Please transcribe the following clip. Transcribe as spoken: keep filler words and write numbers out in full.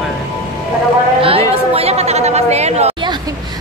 Uh, itu semuanya kata-kata Mas Dean loh. Ya.